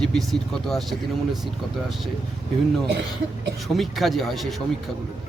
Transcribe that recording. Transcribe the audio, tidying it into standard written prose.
বিজেপির সিট কত আসছে, তৃণমূলের সিট কত আসছে, বিভিন্ন সমীক্ষা যে হয় সেই সমীক্ষাগুলো।